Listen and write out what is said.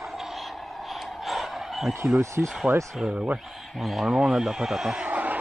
1,6 kg 3S, ouais, normalement on a de la patate. Hein.